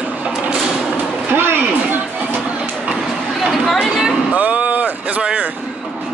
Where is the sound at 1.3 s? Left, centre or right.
Right.